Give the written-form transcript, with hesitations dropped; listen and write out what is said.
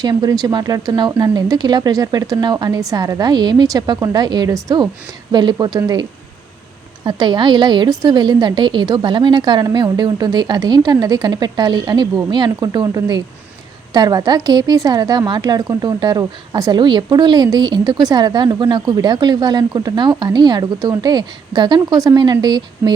విషయం గురించి మాట్లాడుతున్నావు, నన్ను ఎందుకు ఇలా ప్రెషర్ పెడుతున్నావు అని శారద ఏమీ చెప్పకుండా ఏడుస్తూ వెళ్ళిపోతుంది. అత్తయ్య ఇలా ఏడుస్తూ వెళ్ళిందంటే ఏదో బలమైన కారణమే ఉండి ఉంటుంది, అదేంటన్నది కనిపెట్టాలి అని భూమి అనుకుంటూ ఉంటుంది. తర్వాత కేపీ శారద మాట్లాడుకుంటూ ఉంటారు. అసలు ఎప్పుడూ లేనిది ఎందుకు శారద నువ్వు నాకు విడాకులు ఇవ్వాలనుకుంటున్నావు అని అడుగుతూ ఉంటే, గగన్ కోసమేనండి.